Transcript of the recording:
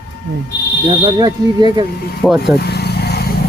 ব্যাপারটা কি দেখে। ও আচ্ছা আচ্ছা।